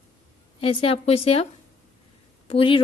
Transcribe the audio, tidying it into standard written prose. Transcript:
ऐसे आपको इसे अब पूरी।